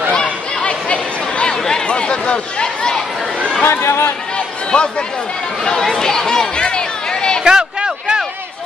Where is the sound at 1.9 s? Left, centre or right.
Left.